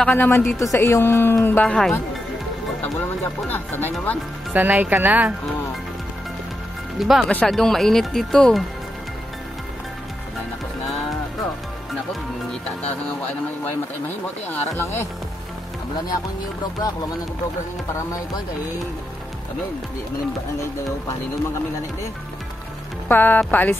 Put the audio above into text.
Ka naman dito sa iyong bahay. Portable naman Japon ah, sanay naman. Sanay ka na. Oo. Di ba, masyadong mainit dito. Sanay na ko na, bro. Nako, ngita ta sa nga way naman way matay mahimo ti ang ara lang eh. Amo lang niya akong bro bro, kulang man bro bro nga para may kuan kay kami di man barangay daw pahalinon man kami gani di. Paalis.